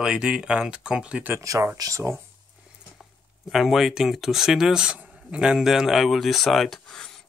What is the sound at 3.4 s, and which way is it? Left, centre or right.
Speech, centre.